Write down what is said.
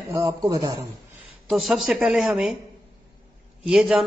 आपको बता रहा हूँ। तो सबसे पहले हमें ये जानना।